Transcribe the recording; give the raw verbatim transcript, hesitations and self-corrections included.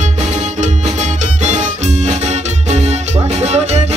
Cuando.